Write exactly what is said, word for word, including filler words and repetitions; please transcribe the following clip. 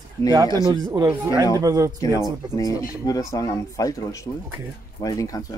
Der hat ja nur Nee, also, diese, oder genau, einen, den man so genau, nee, ich würde sagen am Faltrollstuhl. Okay. Weil den kannst du